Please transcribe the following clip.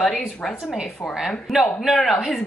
Buddy's resume for him. No, no, no, no. His